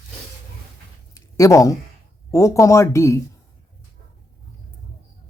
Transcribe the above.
এবং ও কমা ডি।